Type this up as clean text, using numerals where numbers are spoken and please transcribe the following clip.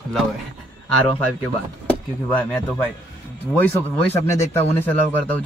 Love है R15 के बाद, क्योंकि भाई मैं तो भाई वही सपने देखता हूँ, उन्हें से लव करता हूँ।